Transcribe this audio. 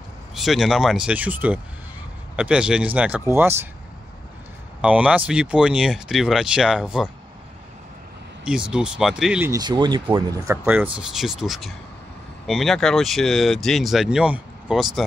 Сегодня нормально себя чувствую. Опять же, я не знаю, как у вас. А у нас в Японии три врача в изду смотрели, ничего не поняли, как поется в частушке. У меня, короче, день за днем просто.